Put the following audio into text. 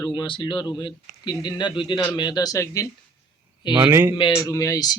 Room আছিল, রুমে 3 দিন না 2 দিন আর মেয়াদ আছে একদিন। এই মানে? রুমে আইছি।